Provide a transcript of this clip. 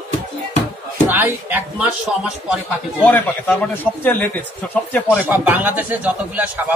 প্রায় 1 মাস 6 মাস পরে পাকে। পরে পাকে, তার মানে সবচেয়ে লেটেস্ট, সবচেয়ে পরে পাকে। বাংলাদেশে যতগুলা সাবা।